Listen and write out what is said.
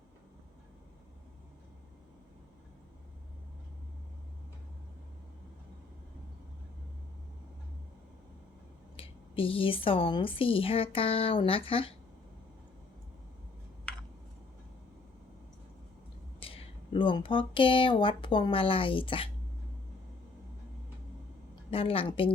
ปี 2459 นะคะ หลวงพ่อแก้ววัดพวงมาลัยจ้ะ ด้านหลังเป็น